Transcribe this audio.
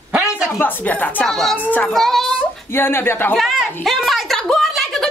हैं कथी? बस बेटा, शाबाश शाबाश, ये ने बेटा होना चाहिए। हे माय, तोरा गोर लाग के।